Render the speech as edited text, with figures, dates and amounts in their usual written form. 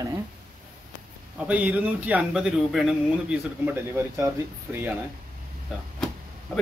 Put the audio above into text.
അപ്പോൾ 250 രൂപയാണ്. 3 പീസ് എടുക്കുമ്പോൾ delivery charge free ആണ്. അപ്പോൾ.